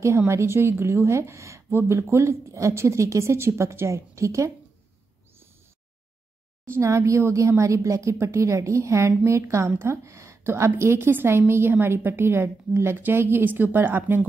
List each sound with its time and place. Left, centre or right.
0.3 s a woman's voice: right
6.6 s a woman's voice: right